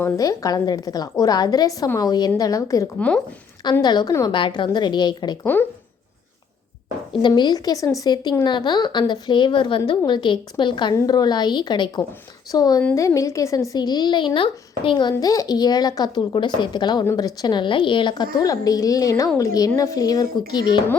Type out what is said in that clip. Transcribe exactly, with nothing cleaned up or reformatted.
வந்து கலந்து எடுத்துக்கலாம். ஒரு அதிரச மாவு எந்த அளவுக்கு இருக்குமோ அந்த அளவுக்கு நம்ம பேட்டர் வந்து ரெடியாகி கிடைக்கும். இந்த மில்க் எசன்ஸ் சேர்த்திங்கன்னா தான் அந்த ஃப்ளேவர் வந்து உங்களுக்கு egg smell control ஆகி கிடைக்கும். ஸோ வந்து மில்க் எசன்ஸ் இல்லைன்னா நீங்கள் வந்து ஏலக்காய் தூள் கூட சேர்த்துக்கலாம், ஒன்றும் பிரச்சனை இல்லை. ஏலக்காய் தூள் அப்படி இல்லைன்னா உங்களுக்கு என்ன ஃப்ளேவர் குக்கி வேணுமோ.